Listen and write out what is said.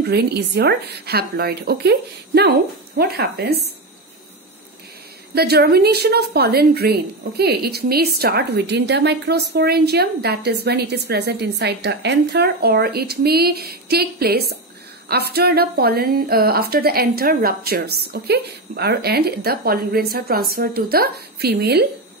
Grain is your haploid. Okay, now what happens? The germination of pollen grain, okay, it may start within the microsporangium, that is when it is present inside the anther, or it may take place after the pollen, after the anther ruptures, okay, and the pollen grains are transferred to the female